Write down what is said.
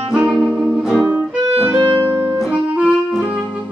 (no speech)